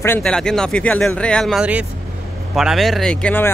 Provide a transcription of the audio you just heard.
Frente a la tienda oficial del Real Madrid para ver qué novedades.